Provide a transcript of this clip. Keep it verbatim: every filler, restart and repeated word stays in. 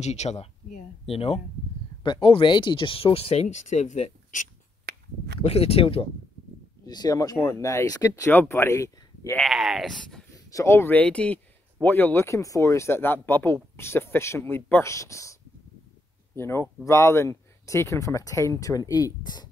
Each other. Yeah. You know? Yeah. But already just so sensitive that, look at the tail drop. Did you see how much more? Nice. Good job, buddy. Yes. So already what you're looking for is that that bubble sufficiently bursts, you know, rather than taking from a ten to an eight.